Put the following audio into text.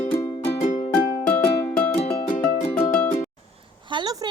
Hello.